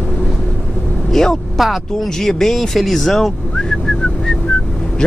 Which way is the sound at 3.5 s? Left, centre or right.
Centre.